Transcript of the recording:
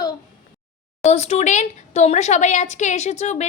তো স্টুডেন্ট, তোমরা সবাই আজকে এসেছো।